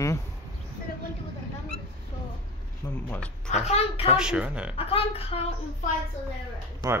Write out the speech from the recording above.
I said I wonder what the number's for. Well, it's pressure, isn't it? I can't count in fives or zeros. Right,